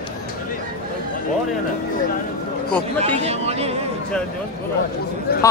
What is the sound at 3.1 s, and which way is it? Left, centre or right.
Speech, centre.